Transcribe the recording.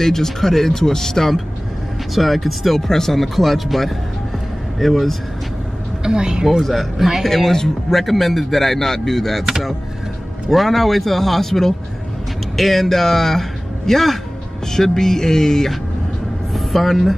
They just cut it into a stump so I could still press on the clutch, but it was, what was that? My hair. It was recommended that I not do that. So we're on our way to the hospital, and yeah, should be a fun.